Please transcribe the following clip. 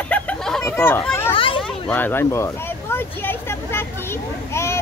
Pode falar. Vai embora. Bom dia, estamos aqui.